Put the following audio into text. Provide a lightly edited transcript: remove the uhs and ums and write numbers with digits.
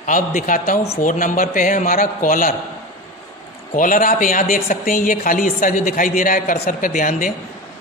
अब दिखाता हूँ 4 नंबर पे है हमारा कॉलर। कॉलर आप यहाँ देख सकते हैं, ये खाली हिस्सा जो दिखाई दे रहा है, कर्सर पर ध्यान दें।